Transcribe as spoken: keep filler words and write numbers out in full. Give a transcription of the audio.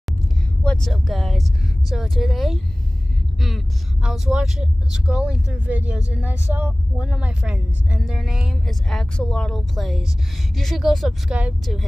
What's up, guys? So today, mm, I was watching, scrolling through videos, and I saw one of my friends, and their name is Axolotl Plays. You should go subscribe to him.